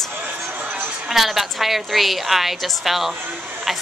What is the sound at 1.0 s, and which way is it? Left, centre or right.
Speech, centre.